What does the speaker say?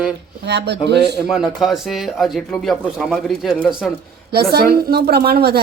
હવે આ બધું હવે એમાં નખાશે આ જેટલો બી આપણો સામગ્રી છે, લસણ. લસણનું પ્રમાણ વધારે.